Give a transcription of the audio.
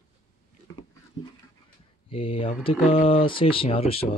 アブテカ精神ある人は。